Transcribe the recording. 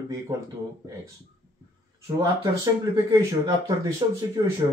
Be equal to x. So after simplification, after the substitution,